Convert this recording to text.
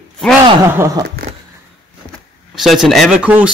So it's an Evercool